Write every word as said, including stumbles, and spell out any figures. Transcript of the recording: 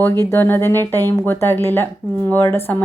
ಹೋಗಿದ್ದು ಅನ್ನೋದೇ ಟೈಮ್ ಗೊತ್ತಾಗಲಿಲ್ಲ. ಹೊರಡೋ ಸಮಯ.